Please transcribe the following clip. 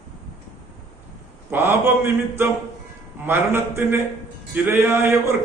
പാപം നിമിത്തം മരണത്തിന് ഇരയായവർ.